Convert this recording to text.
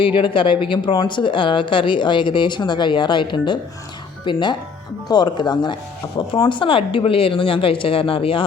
Video എടുക്കാറായപ്പോഴേക്കും prawns കറി ഏകദേശം എന്താ കഴിയാറായിട്ടുണ്ട്. പിന്നെ പോർക്ക് അങ്ങനെ. അപ്പോൾ പ്രോൺസ് നല്ല അടിപൊളിയായിരുന്നു ഞാൻ കഴിച്ച കാരണം അറിയാം.